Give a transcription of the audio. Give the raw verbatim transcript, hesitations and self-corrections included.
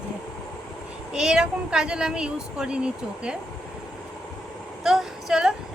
এইরকম কাজল আমি ইউজ করিনি চোখে। তো চলো।